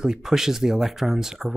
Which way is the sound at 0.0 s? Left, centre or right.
Centre.